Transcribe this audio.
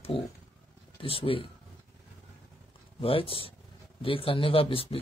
Pull this way, right? They can never be split.